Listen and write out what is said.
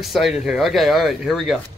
Excited here. Okay, all right, here we go.